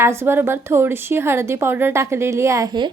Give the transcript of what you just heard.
त्याचबरोबर थोडीशी हळदी पावडर टाकलेली आहे.